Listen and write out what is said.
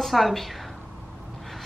Sabe?